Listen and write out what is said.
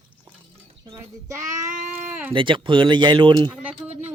สวัสดีจ้า ได้จักผืนเลยยายรุ่น ได้ผืนหนึ่ง